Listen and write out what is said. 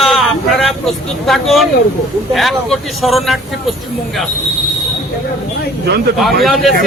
আপনারা প্রস্তুত থাকুন, 1 কোটি শরণার্থী পশ্চিমবঙ্গে আসবে। বাংলাদেশে।